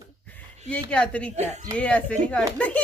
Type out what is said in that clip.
ये क्या तरीका है? ये ऐसे नहीं काटना।